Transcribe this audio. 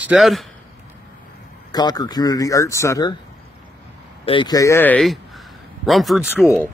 Instead, Concord Community Arts Center, aka Rumford School.